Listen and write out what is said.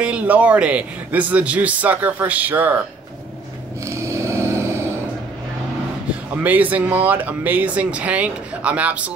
Lordy, this is a juice sucker for sure. Amazing mod, amazing tank. I'm absolutely